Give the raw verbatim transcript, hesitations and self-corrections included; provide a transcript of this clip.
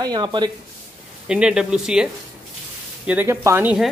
यहाँ पर एक इंडियन डब्ल्यू सी है, ये देखिए पानी है।